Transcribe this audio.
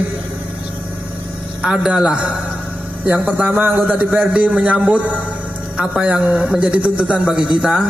Adalah yang pertama, anggota DPRD menyambut apa yang menjadi tuntutan bagi kita.